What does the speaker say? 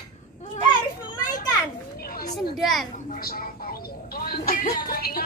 Kita harus memainkan sendal.